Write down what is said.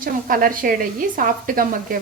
కొంచెం colour shade అయ్యి సాఫ్ట్గా మగ్గే.